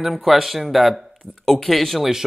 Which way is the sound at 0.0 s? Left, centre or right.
Centre.